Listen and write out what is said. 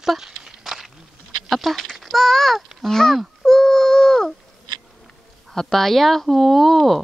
아빠. 아빠. 야호. 아빠 야호.